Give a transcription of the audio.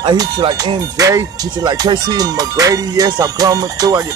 I hit you like MJ, hit you like Tracy McGrady. Yes, I'm coming through. I get